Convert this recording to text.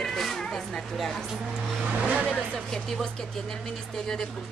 De fuentes naturales. Uno de los objetivos que tiene el Ministerio de Cultura.